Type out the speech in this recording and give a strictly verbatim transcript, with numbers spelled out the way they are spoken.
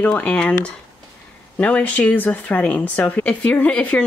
And no issues with threading. So if, if you're if you're